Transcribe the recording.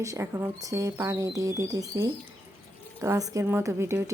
এখন হচ্ছে পানি দিয়ে দিতেছি। তো আজকের মতো ভিডিওটি।